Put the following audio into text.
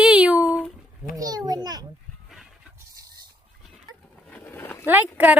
You. Like કરો.